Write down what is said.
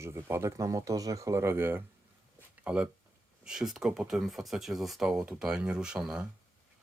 Wypadek na motorze, cholera wie, ale wszystko po tym facecie zostało tutaj nieruszone.